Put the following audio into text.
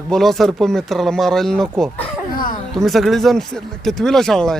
बोलवा सर्प मित्राला, मारायला नको. तुम्ही सगळीजण कितवीला शाळा आहे?